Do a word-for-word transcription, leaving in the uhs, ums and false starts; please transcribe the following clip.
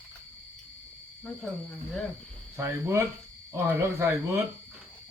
มันถึงอันเด้อ ใส่เบิร์ดอ๋อแล้วใส่เบิร์ด